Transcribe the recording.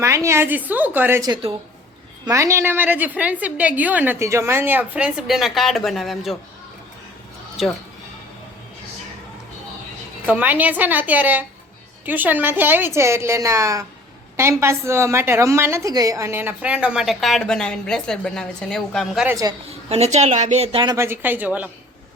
માન્યા, હજી શું કરે છે તું? માન્યાને અમારે હજી ફ્રેન્ડશીપ ડે ગયો નથી. જો, માન્યા ફ્રેન્ડશીપ ડેના કાર્ડ બનાવે આમ જો જો. તો માન્યા છે ને અત્યારે ટ્યુશનમાંથી આવી છે, એટલે એના ટાઈમ પાસ માટે રમવા નથી ગઈ અને એના ફ્રેન્ડો માટે કાર્ડ બનાવીને બ્રેસલેટ બનાવે છે ને એવું કામ કરે છે. અને ચાલો, આ બે ધાણા ભાજી ખાઈ જાઓ, હાલો.